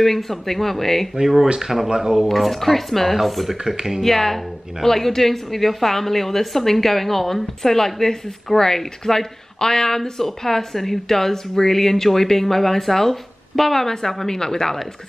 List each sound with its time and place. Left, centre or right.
0.0 s a woman's voice: centre
1.2 s speech: centre
1.9 s speech: right
2.2 s a woman's voice: centre
4.0 s a woman's voice: centre
13.8 s a woman's voice: centre